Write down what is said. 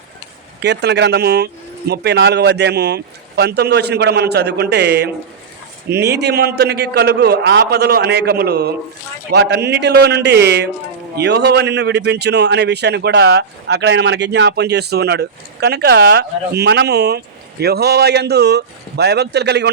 కీర్తన గ్రంథము 34వ అధ్యాయము 19వ వచనం కూడా మనం చదువుకుంటే, నీతిమంతునికి కలుగు ఆపదలు అనేకములు, వాటన్నిటిలో నుండి యెహోవా నిన్ను విడిపించును అనే విషయాన్ని కూడా అక్కడ ఆయన మనకి జ్ఞాపకం చేస్తూ ఉన్నాడు. కనుక మనము యెహోవా యందు భయభక్తులు కలిగి.